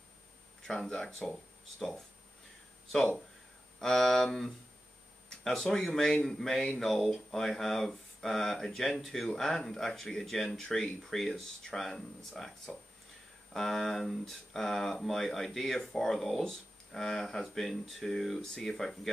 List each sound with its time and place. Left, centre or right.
0.6 s speech: centre
3.8 s speech: centre
5.4 s speech: centre